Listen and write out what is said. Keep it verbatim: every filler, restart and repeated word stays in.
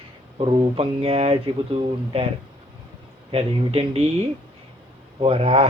రూపంగా చెబుతూ ఉంటారు. అదేమిటండి? వరాహ.